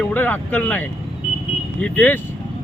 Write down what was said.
एवढं अक्कल नाही. ही देश.